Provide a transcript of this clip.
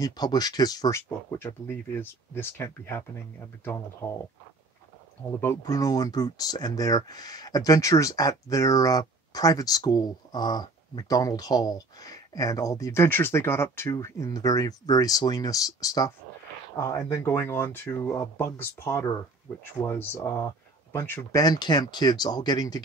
He published his first book, which I believe is This Can't Be Happening at Macdonald Hall, all about Bruno and Boots and their adventures at their private school, Macdonald Hall, and all the adventures they got up to in the very, very silliness stuff. And then going on to Bugs Potter, which was a bunch of band camp kids all getting together.